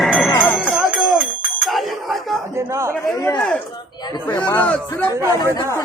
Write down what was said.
சிறப்பாக.